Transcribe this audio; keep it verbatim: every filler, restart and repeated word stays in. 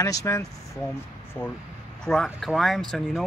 Punishment from for cri- crimes and you know.